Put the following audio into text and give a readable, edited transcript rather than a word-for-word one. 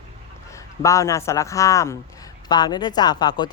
บ่าวนาสารคาม ฝากแหน่เด้อจ้า ฝากกด